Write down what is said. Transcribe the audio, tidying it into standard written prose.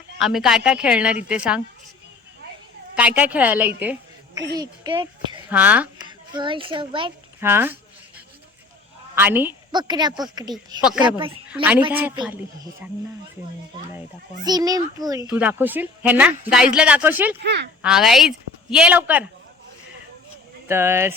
आम्ही काय काय खेळणार इथे सांग. काय काय खेळायला इथे? क्रिकेट. हा. बॉल सोबत. हा, आणि? पकडा पकडी. पकडा पकडी. आणि काय पाली हे सांग ना, स्विमिंग पूल आहे, दाखव ना. Swimming pool. तू दाखवशील हे ना? गाईजला दाखवशील? हा. हा गाईज, ये लवकर. तर.